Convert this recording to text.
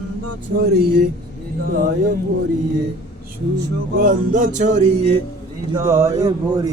ছড়িয়ে হৃদয়ে ভরিয়ে, সুগন্ধ ছড়িয়ে হৃদয়ে ভরিয়ে।